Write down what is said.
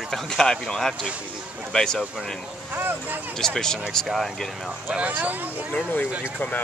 Pound guy if you don't have to, with the base open, and just pitch to the next guy and get him out that way. So. Normally when you come out